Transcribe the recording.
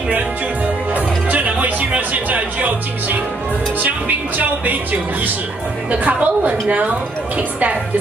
这两位新人现在就要进行香槟交杯酒仪式。 The couple will now kickstart the